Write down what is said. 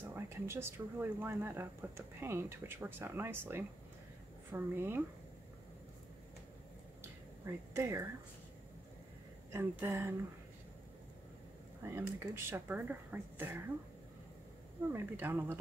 So I can just really line that up with the paint, which works out nicely for me right there. And then I am the Good Shepherd right there, or maybe down a little.